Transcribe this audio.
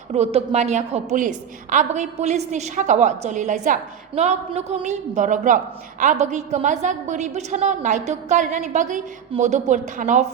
Rutuk manyakho police. Abagwi police ni sakao jolilaijak nok nukhungni borokrok. Abagwi kwmajak bwrwi bwsano naituk karinani bagwi Madhupur thanao.